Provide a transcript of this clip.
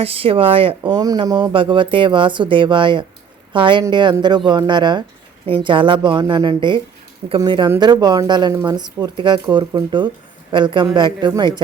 శివాయ. ఓం నమో భగవతే వాసుదేవాయ. హాయ్ అండి, అందరూ బాగున్నారా? నేను చాలా బాగున్నానండి. ఇంకా మీరందరూ బాగుండాలని మనస్ఫూర్తిగా కోరుకుంటూ welcome back to my